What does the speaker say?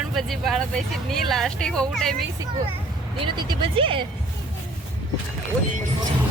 ಬಜ್ಜಿ ಭಾಳ ಬಯಸಿದ್ನಿ, ಲಾಸ್ಟಿಗೆ ಹೋಗೋ ಟೈಮಿಗೆ ಸಿಕ್ಕು. ನೀನು ತಿಂತಿ ಬಜ್ಜಿ?